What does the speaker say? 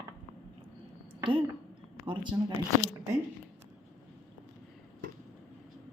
എന്നിട്ട് കുറച്ചൊന്ന് കഴിച്ച് നോക്കട്ടെ.